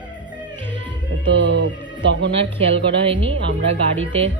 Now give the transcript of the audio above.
তো তখন আর খেয়াল করা হয়নি। আমরা গাড়িতে।